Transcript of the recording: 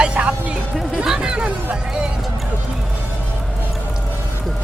সাপ নি। না না না না।